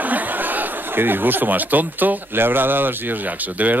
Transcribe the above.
Qué disgusto más tonto le habrá dado al señor Jackson, de verdad.